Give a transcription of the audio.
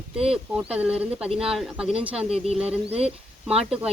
போட்டதுலேருந்து 15ஆம் தேதியிலேருந்து மாட்டுக்கு.